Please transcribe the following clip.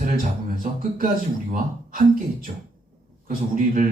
잡으면서 끝까지 우리와 함께 있죠. 그래서 우리를